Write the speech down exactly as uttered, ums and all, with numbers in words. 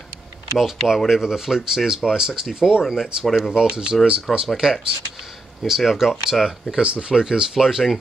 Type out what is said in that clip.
Multiply whatever the Fluke says by sixty-four, and that's whatever voltage there is across my caps. You see I've got, uh, because the Fluke is floating,